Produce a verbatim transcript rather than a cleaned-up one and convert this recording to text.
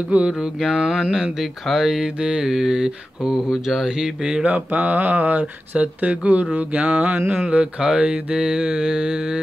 गुरु ज्ञान दिखाई दे। हो जाही बेड़ा पार सतगुरु ज्ञान लखाई दे।